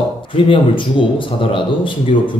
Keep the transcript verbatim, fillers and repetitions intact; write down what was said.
프리미엄을 주고 사더라도 신규로.